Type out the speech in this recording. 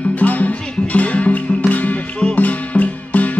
安进廷，结束。